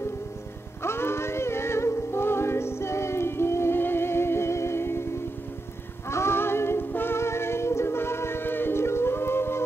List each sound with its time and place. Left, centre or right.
0.8 s music: left
6.0 s music: left